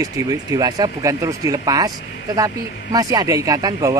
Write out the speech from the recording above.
Dewasa bukan terus dilepas, tetapi masih ada ikatan bahwa.